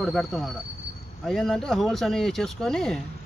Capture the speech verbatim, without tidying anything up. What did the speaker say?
పెడతాం ఆడ. అవి ఏంటంటే హోల్స్ అనేవి చేసుకొని.